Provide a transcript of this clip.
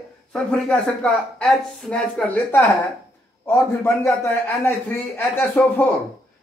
Sulphuric acid का H snatch कर लेता है और फिर बन जाता है Ni3HSO4।